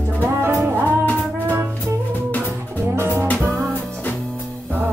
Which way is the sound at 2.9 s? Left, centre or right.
Right.